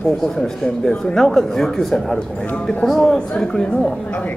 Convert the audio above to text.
高校生の視点で、それなおかつ19歳の春子がいるって、このフリクリの。